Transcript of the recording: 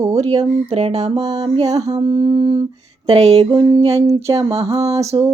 ప్రణమామ్యహం. త్రైగుణ్యం చ.